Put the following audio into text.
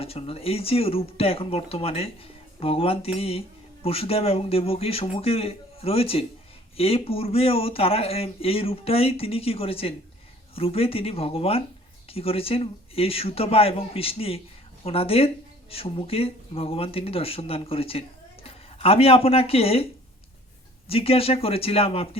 জন্য। এই যে রূপটা এখন বর্তমানে ভগবান তিনি বসুদেব এবং দেবকীর সম্মুখে রয়েছেন, এ পূর্বেও তারা এই রূপটাই তিনি কি করেছেন, রূপে তিনি ভগবান কি করেছেন, এই সুতপা এবং পৃশ্নি ওনাদের সম্মুখে ভগবান তিনি দর্শন দান করেছেন। আমি আপনাকে জিজ্ঞাসা করেছিলাম আপনি।